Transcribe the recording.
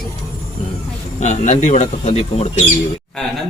நன்றி, வணக்கம். சந்திப்போம் அடுத்த வீடியோவில். நன்றி.